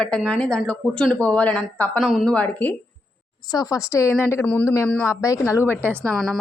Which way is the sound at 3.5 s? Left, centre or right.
Left.